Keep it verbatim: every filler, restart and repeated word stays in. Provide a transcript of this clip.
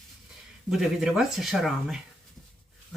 Буде відриватися шарами.